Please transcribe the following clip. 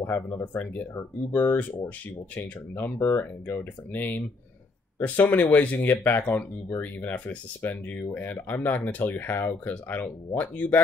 Have another friend get her Ubers, or she will change her number and go a different name. There's so many ways you can get back on Uber even after they suspend you, and I'm not going to tell you how because I don't want you back.